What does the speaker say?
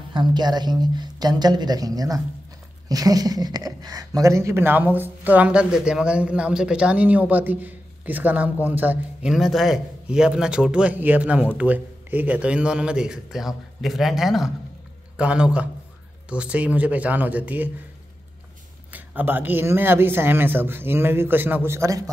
हम क्या रखेंगे, चंचल भी रखेंगे ना। मगर इनके नामों तो हम रख देते हैं, मगर इनके नाम से पहचान ही नहीं हो पाती किसका नाम कौन सा है। इनमें तो है, ये अपना छोटू है, ये अपना मोटू है, ठीक है। तो इन दोनों में देख सकते हैं आप, डिफरेंट है ना कानों का, तो उससे ही मुझे पहचान हो जाती है। अब बाकी इनमें अभी सेम है सब, इनमें भी कुछ ना कुछ। अरे।